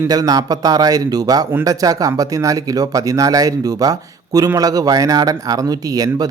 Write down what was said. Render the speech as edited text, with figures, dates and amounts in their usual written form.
Quintal 46,000 രൂപ, ഉണ്ടച്ചാക്ക് 54 kilo 14,000 രൂപ, കുരുമുളക് വയനാടൻ 680.